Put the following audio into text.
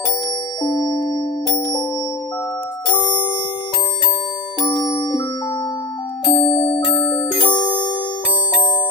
(no speech)